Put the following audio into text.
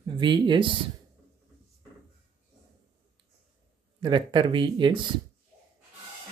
V is, the vector V is